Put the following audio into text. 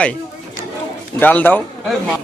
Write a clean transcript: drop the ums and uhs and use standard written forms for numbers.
ভাই ডাল দাও।